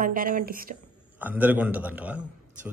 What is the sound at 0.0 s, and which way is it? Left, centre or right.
Speech, right.